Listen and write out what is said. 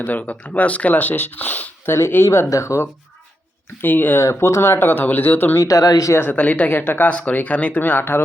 দেওয়ার কথা, বাস খেলা শেষ। তাহলে এইবার দেখো, এই প্রথমে একটা কথা বলি, যেহেতু মিটার আর ইসে আছে, তাহলে এটাকে একটা কাজ করে, এখানেই তুমি 18।